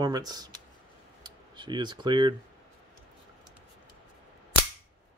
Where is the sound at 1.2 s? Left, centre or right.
Centre.